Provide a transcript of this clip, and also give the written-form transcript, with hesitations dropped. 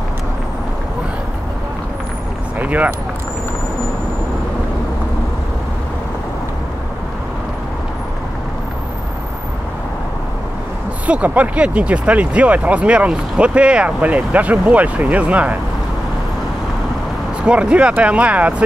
Сойдет. Сука, паркетники стали делать размером с БТР, блять, даже больше, не знаю. Скоро 9 мая.